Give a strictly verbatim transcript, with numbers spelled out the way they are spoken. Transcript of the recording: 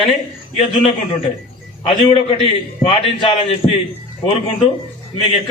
కానీ ఇక దున్నకుంటుంటాయి. అది కూడా ఒకటి పాటించాలని చెప్పి కోరుకుంటూ మీకు.